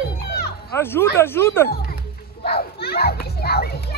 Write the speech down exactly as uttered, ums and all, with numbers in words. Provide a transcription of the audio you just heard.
Ajuda, ajuda.